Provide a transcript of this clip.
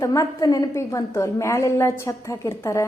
ಮತ್ತೆ ನೆನಪಿಗೆ ಬಂತು, ಅಲ್ಲಿ ಮ್ಯಾಲೆಲ್ಲ ಛತ್ ಹಾಕಿರ್ತಾರೆ.